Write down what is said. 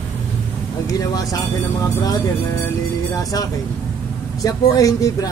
Ang ginawa sa akin ng mga brother na naninira sa akin, siya po ay hindi brother.